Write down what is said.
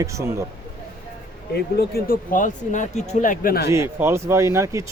সুন্দর। এগুলো কিন্তু ফলস ইনার কিছু লাগবে না। জি, ফলস বা ইনার কিছু।